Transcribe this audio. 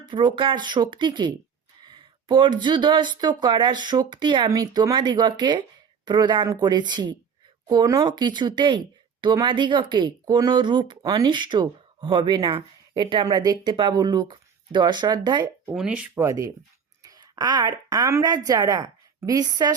প্রকার শক্তিকে পর্যুদস্ত করার শক্তি আমি তোমাদিগকে প্রদান করেছি। কোনো কিছুতেই তোমাদিগকে কোনো রূপ অনিষ্ট হবে না। এটা আমরা দেখতে পাবো লূক 10 অধ্যায় 19 পদে। আর আমরা যারা বিশ্বাস